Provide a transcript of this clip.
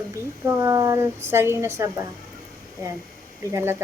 Bicol, saging na saba. Ayan, binalatan.